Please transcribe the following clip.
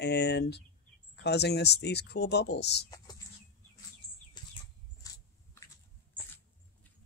and causing these cool bubbles.